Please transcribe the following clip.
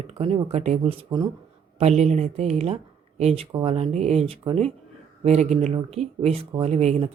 పెట్టుకొని ఒక table spoon పల్లీలను అయితే ఇలా వేయించుకోవాలండి. వేయించుకొని వేరే గిన్నెలోకి వేసుకోవాలి. వేగిన.